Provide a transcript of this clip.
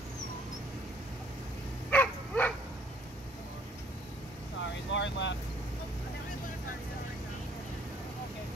Sorry, Lauren left. Okay.